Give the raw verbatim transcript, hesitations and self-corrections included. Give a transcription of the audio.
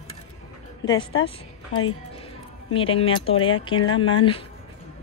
De estas. Ay, miren, me atoré aquí en la mano.